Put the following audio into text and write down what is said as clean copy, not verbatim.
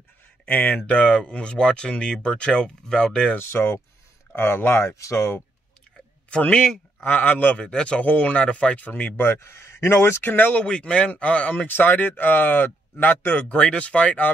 And was watching the Berchelt Valdez so live. So for me, I love it. That's a whole night of fights for me. But, you know, it's Canelo week, man. I'm excited. Not the greatest fight.